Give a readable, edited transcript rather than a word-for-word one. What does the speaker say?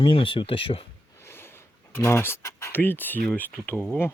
Мінусів те, що на стиці ось тут.